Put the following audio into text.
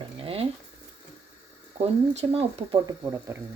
கொஞ்சமாக உப்பு போட்டு போட போகிறேன்.